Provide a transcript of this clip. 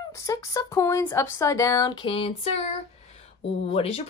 Six of Coins, upside down, Cancer. What is your